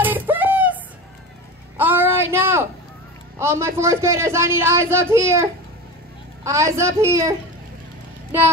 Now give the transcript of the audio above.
Freeze! All right, now, all my fourth graders, I need eyes up here. Eyes up here. Now,